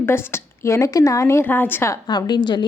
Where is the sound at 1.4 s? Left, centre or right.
Left.